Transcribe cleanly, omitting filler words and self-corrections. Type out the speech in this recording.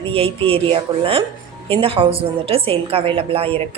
VIP ஏரியாக்குள்ளே இந்த house வந்துட்டு சேல்க்கு அவைலபிளாக இருக்குது.